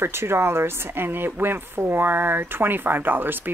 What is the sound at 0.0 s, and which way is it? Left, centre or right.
Speech, right.